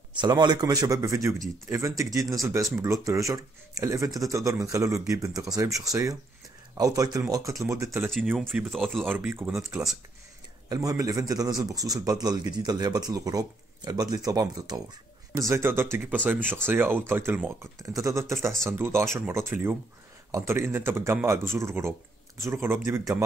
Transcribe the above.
السلام عليكم يا شباب، بفيديو جديد، event جديد نزل باسم Blood Treasure. ال event ده تقدر من خلاله تجيب انت قسايم شخصية أو title مؤقت لمدة 30 يوم في بطاقات ال RP كوبونات كلاسيك. المهم ال event ده نزل بخصوص البدلة الجديدة اللي هي بدله الغراب. البدلة دي طبعا بتتطور. إزاي تقدر تجيب قسايم الشخصية أو ال title المؤقت؟ انت تقدر تفتح الصندوق ده 10 مرات في اليوم عن طريق ان انت بتجمع البذور الغراب. بذور الغراب دي بتجمع.